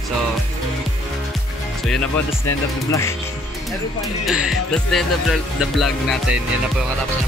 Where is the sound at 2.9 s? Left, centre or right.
Centre.